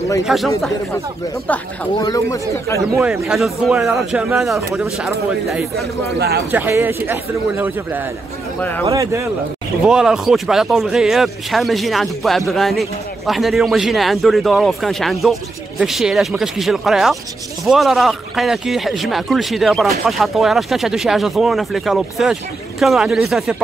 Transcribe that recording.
حاجة مطحطحه مطحطحه. المهم حاجة زوينة راه بثمن الخوت باش تعرفوا هاد اللعيبة. تحياتي لأحسن مول الهوته في العالم. الله يعاونك. يلا voilà الخوت، بعد طول الغياب شحال ما جينا عند با عبد الغني، إحنا اليوم جينا عنده لي ظروف كانش عنده داكشي علاش ما كانش كيجي للقريعه. voilà راه لقينا كيجمع كلشي دابا، راه مابقاش حاط طويرات. كانت عنده شي حاجة زوينة في les calopsittes، كانوا عنده les.